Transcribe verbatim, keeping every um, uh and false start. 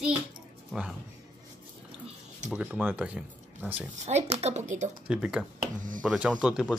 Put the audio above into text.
Sí. Ajá. Un poquito más de tajín. Así. Ay, pica poquito. Sí, pica. Uh-huh. Pues le echamos todo tipo de